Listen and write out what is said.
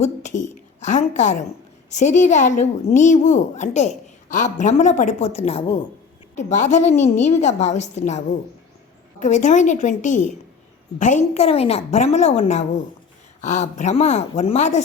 బుద్ధి, అహంకారం, శరీరాలు నీవు అంటే ఆ భ్రమలో పడిపోతున్నావు. బాధలని నీవుగా భావిస్తున్నావు. ఒక విధమైనటువంటి భయంకరమైన భ్రమలో ఉన్నావు. ఆ భ్రమ ఉన్మాద.